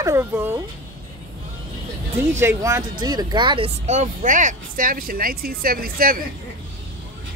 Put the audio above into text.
Honorable DJ Wanda D, the goddess of rap, established in 1977.